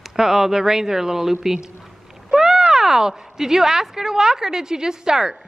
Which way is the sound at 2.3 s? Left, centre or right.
Centre.